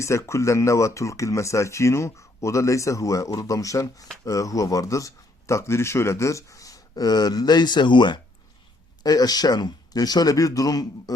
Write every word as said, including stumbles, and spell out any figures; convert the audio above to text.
Kullen neva tulqil mesakinu. O da leyse huve. Orada damışen e, huve vardır. Takdiri şöyledir. E, leyse huve. Ey eşşe'nu. Yani şöyle bir durum.